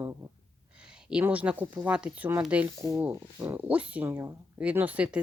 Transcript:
І можна купувати цю модельку осінню, відносити.